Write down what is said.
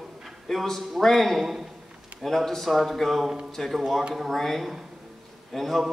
It was raining, and I decided to go take a walk in the rain and hopefully.